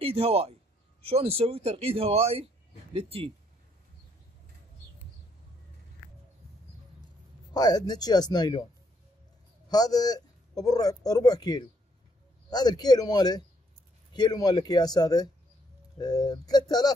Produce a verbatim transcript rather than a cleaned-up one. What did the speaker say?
ترقيد هوائي، شلون نسوي ترقيد هوائي للتين؟ هاي عندنا اكياس نايلون، هذا ربع ربع كيلو، هذا الكيلو ماله، كيلو مال الأكياس هذا ب ثلاثة آلاف.